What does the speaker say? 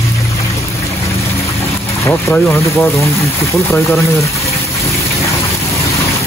ہاف فرائی ہونے تو بعد ہن اس کی فل فرائی کرنے۔